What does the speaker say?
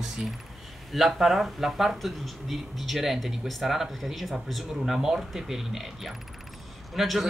L'apparato digerente di questa rana pescatrice fa presumere una morte per inedia. Una giornata.